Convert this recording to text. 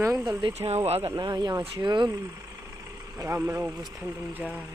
Da·alde chinga wa·a gatna iangachim. Ramara obostan dongja.